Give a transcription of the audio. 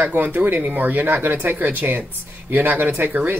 Going through it anymore. You're not going to take her a chance. You're not going to take a risk.